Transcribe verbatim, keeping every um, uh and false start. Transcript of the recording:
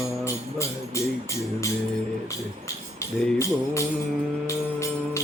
பஜிக்கு வேறு தெய்வம்.